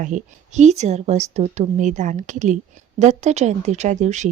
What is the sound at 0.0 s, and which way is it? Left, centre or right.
A woman's voice, right.